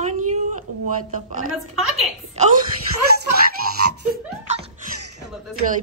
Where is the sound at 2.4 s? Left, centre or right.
Right.